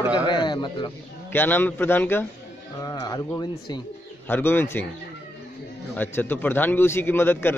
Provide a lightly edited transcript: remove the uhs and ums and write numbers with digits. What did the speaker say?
कर रहे हैं मतलब। क्या नाम है प्रधान का? हरगोविंद सिंह। हरगोविंद सिंह। अच्छा, तो प्रधान भी उसी की मदद कर।